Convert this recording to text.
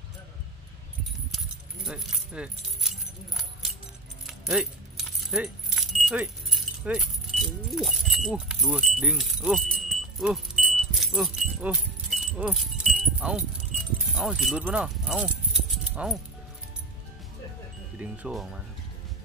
เฮ้ย เฮ้ย เฮ้ย เฮ้ย เฮ้ย เฮ้ย โอ้โห ดู ดึง โอ้ โอ้ โอ้ โอ้ โอ้ เอา เอา สิหลุดบ่เนาะ เอา เอา สิดึงโซ่ออกมาครับ